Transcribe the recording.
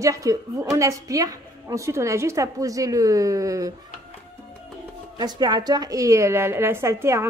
Dire que on aspire, ensuite on a juste à poser l'aspirateur et la saleté.